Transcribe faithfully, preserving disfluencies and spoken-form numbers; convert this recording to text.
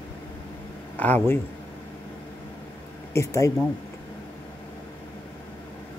I will. If they won't.